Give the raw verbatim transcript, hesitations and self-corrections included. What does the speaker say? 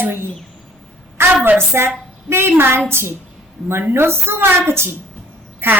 જોઈએ. આ વરસાદ બેઈમાન છે, મનનો શું વાંક છે? ખા.